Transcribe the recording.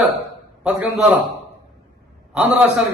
పథకం ద్వారా ఆంధ్ర రాష్ట్రానికి.